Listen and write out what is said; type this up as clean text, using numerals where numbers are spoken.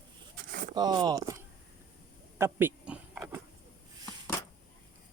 ก็ กะปิ